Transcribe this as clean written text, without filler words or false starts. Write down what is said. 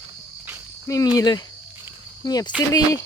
ไม่มีเลย เงียบซิลี